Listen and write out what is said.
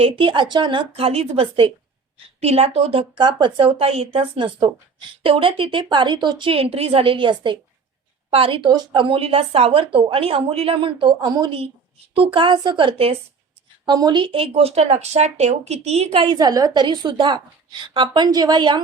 ती अचानक खालीच बसते. तिला तो धक्का पचवता येतच नसतो. तेवढ्यात तिथे पारितोषची एंट्री झालेली असते. पारितोष अमोलीला सावरतो आणि अमोलीला म्हणतो, अमोली, तू का असं करतेस? अमोली, एक गोष्ट लक्षात ठेव, कितीही काही झालं तरी सुद्धा आपण जेव्हा या